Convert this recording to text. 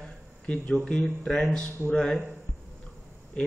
कि जो कि ट्रेंड्स पूरा है।